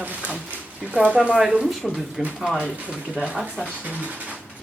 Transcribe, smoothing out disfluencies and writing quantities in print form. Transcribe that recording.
Bakalım. Yukarıdan ayrılmış mı düzgün? Hayır, tabii ki de. Ak saçlıyım.